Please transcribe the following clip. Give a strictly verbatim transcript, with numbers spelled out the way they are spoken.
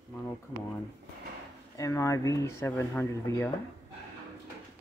Come on, oh, come on. M I V seven hundred V I.